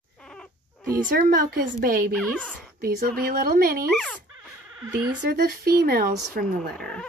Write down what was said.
These are Mocha's babies. These will be little minis. These are the females from the litter.